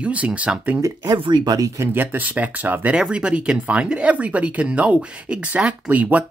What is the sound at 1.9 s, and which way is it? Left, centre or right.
Speech, right.